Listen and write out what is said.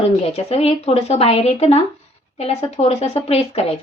करून घ्यायचं. असं हे थोडंसं बाहेर येतं ना, त्याला असं थोडंसं असं प्रेस करायचं.